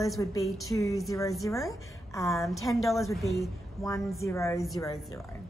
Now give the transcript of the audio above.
Would be 200, $10 would be 1000.